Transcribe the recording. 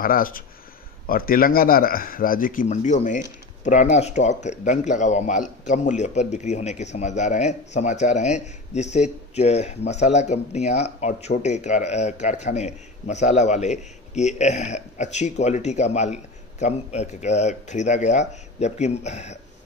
महाराष्ट्र और तेलंगाना राज्य की मंडियों में पुराना स्टॉक, डंक लगा हुआ माल कम मूल्य पर बिक्री होने के समाचार हैं, जिससे मसाला कंपनियां और छोटे कारखाने मसाला वाले की अच्छी क्वालिटी का माल कम खरीदा गया, जबकि।